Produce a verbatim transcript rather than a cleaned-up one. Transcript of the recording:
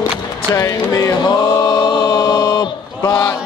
Take me home, but.